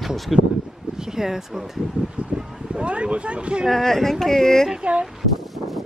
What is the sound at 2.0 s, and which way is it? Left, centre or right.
Speech, right.